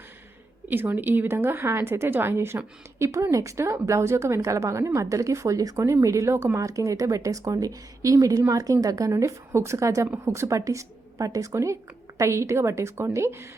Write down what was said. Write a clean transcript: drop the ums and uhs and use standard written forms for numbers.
ఇదిగోండి, ఈ విధంగా హ్యాండ్స్ అయితే జాయిన్ చేసినాం. ఇప్పుడు నెక్స్ట్ బ్లౌజ్ యొక్క వెనకాల భాగాన్ని మధ్యలోకి ఫోల్డ్ చేసుకొని మిడిల్లో ఒక మార్కింగ్ అయితే పెట్టేసుకోండి. ఈ మిడిల్ మార్కింగ్ దగ్గర నుండి హుక్స్ పట్టేసుకొని టైట్గా పట్టేసుకోండి.